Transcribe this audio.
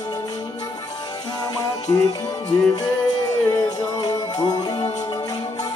আমাকে খুঁজে দে জল ফড়িং।